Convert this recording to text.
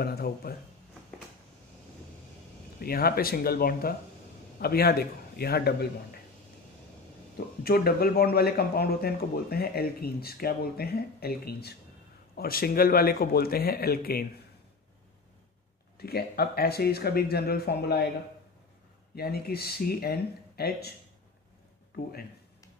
बना था ऊपर, तो यहाँ पे सिंगल बॉन्ड था। अब यहाँ देखो, यहाँ डबल बॉन्ड है। तो जो डबल बॉन्ड वाले कंपाउंड होते हैं इनको बोलते हैं एल्कीन्स। क्या बोलते हैं? एल्कीन्स। और सिंगल वाले को बोलते हैं एल्केन। ठीक है, अब ऐसे ही इसका भी एक जनरल फॉर्मूला आएगा, यानी कि CnH2n।